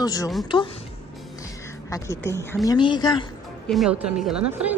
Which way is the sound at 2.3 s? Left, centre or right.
Centre.